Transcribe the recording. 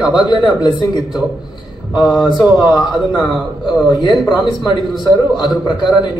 ಅವಾಗ್ಲೇ ಆ ಬ್ಲೆಸ್ಸಿಂಗ್ ಇತ್ತು. ಸೊ ಅದನ್ನ ಏನ್ ಪ್ರಾಮಿಸ್ ಮಾಡಿದ್ರು ಸರ್, ಅದ್ರ ಪ್ರಕಾರನೇ.